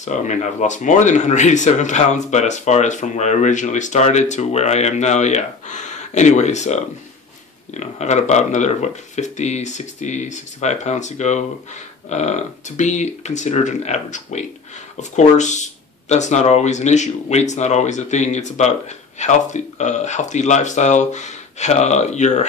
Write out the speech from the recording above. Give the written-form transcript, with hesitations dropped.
So, I mean, I've lost more than 187 pounds, but as far as from where I originally started to where I am now, yeah. Anyways, you know, I got about another, what, 50, 60, 65 pounds to go to be considered an average weight. Of course, that's not always an issue. Weight's not always a thing. It's about healthy lifestyle, your